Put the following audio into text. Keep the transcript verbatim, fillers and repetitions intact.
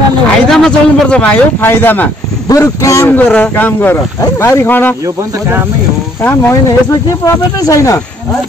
फाइदामा चल्नुपर्छ भाइ हो, फाइदामा। बरु काम गर, काम गर, बारी खन। यो पनि त कामै हो। काम होइन, यसमा के प्रफिटै छैन।